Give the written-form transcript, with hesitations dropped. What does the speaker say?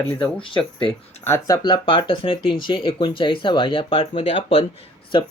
जाऊ शकते. आजचा आपला पाठ असणे 339वा. या पार्टमध्ये आपण.